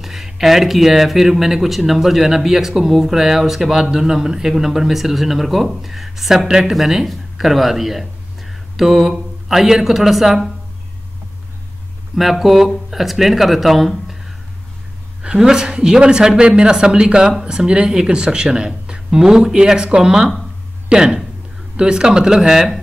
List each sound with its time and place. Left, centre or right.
0.0 s a woman's voice: centre
6.7 s speech: centre
12.2 s a woman's voice: centre